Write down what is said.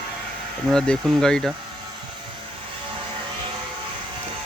আপনারা দেখুন গাড়িটা।